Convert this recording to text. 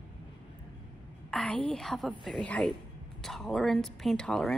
I have a very high tolerance, pain tolerance.